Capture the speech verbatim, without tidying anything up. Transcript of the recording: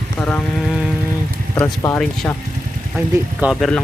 Parang transparent siya. Ay hindi, cover lang.